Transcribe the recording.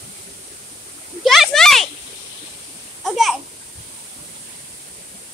Guys, wait! Okay.